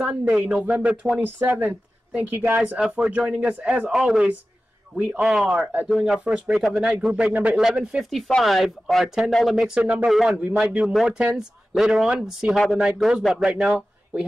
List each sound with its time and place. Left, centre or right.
0.3 s a woman's voice: centre
2.8 s speech: centre
3.9 s speech: centre
4.9 s speech: centre
5.3 s speech: centre
5.9 s speech: centre
8.3 s speech: centre
9.8 s speech: centre
10.0 s speech: centre
12.5 s speech: centre
12.8 s speech: centre